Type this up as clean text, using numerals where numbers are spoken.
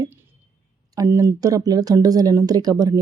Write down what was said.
आणि नंतर आपल्याला थंड झाल्यानंतर एका बरणी.